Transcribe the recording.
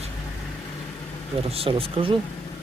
Зараз все розкажу.